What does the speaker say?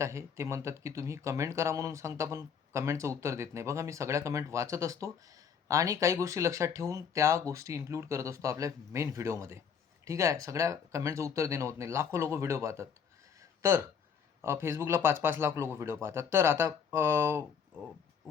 आहे. ते म्हणतात की तुम्ही कमेंट करा म्हणून सांगता, पण कमेंटचं उत्तर देत नाही. बघा, मी सगळ्या कमेंट वाचत असतो आणि काही गोष्टी लक्षात ठेवून त्या गोष्टी इन्क्लूड करत असतो आपल्या मेन व्हिडिओमध्ये. ठीक आहे, सगळ्या कमेंटचं उत्तर देणं होत नाही, लाखो लोक व्हिडिओ पाहतात. तर फेसबुकला 5-5 लाख लोक व्हिडिओ पाहतात. तर आता.